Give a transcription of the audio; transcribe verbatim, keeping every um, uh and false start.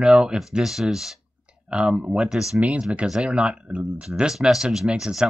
Know if this is um, what this means, because they are not, this message makes it sound